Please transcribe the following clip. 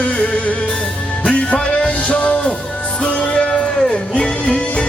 I pajęczą snuje nić.